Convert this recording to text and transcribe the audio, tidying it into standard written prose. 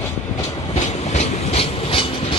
(no speech)